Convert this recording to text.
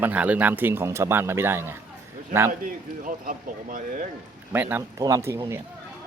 ปัญหาเรื่องน้ำทิ้งของชาวบ้านมาไม่ได้ไง ไม่ใช่ น้ำ นี่คือเขาทำตกออกมาเอง แม่น้ำพวกน้ำทิ้งพวกเนี้ย